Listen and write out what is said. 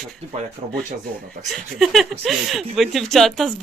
Типа як робоча зона, так скажемо, для косметики. Бо дівчата.